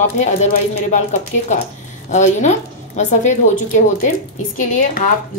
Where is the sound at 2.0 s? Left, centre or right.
Left.